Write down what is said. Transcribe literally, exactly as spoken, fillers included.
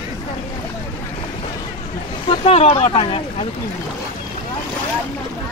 இப்போ தான் ரோடு ஓட்டாங்க, அதுக்குள்ளேயும்.